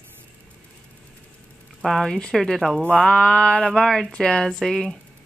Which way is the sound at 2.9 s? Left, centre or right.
Centre.